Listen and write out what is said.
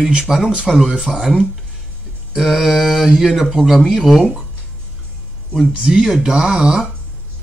Die Spannungsverläufe an, hier in der Programmierung, und siehe da,